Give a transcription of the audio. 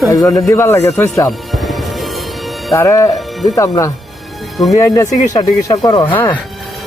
একজনে দিবার লাগে থইছিলাম, তারে দিতাম না। তুমি আইনা চিকিৎসা টিকিৎসা করো, হ্যাঁ।